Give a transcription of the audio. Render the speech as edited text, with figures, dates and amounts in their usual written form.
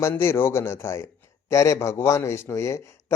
સંબંધી રોગ ન થાય. ત્યારે ભગવાન વિષ્ણુએ.